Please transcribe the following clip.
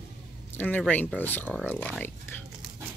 And the rainbows are alike.